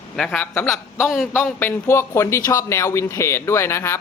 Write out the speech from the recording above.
นะครับสำหรับต้องเป็นพวกคนที่ชอบแนววินเทจด้วยนะครับ